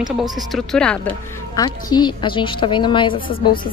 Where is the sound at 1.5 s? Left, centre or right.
Centre.